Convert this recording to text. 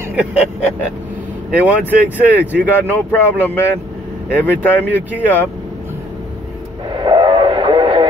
Hey, 166, you got no problem, man. Every time you key up. Good.